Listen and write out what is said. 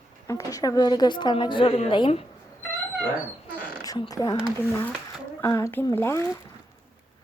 Arkadaşlar, böyle göstermek zorundayım. Buraya mı? Çünkü abimle.